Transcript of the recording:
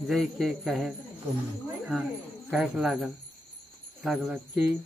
जई के कहे, हाँ, कहे के लागल कि।